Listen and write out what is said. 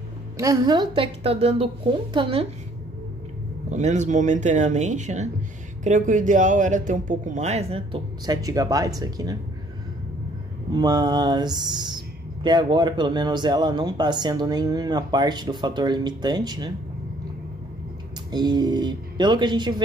Aham, até que tá dando conta, né? Pelo menos momentaneamente, né? Creio que o ideal era ter um pouco mais, né? Tô com 7 GB aqui, né? Mas até agora, pelo menos, ela não tá sendo nenhuma parte do fator limitante, né? E pelo que a gente vê,